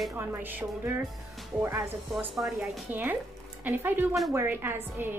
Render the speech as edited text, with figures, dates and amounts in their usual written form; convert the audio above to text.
It on my shoulder or as a crossbody, I can. And if I do want to wear it as a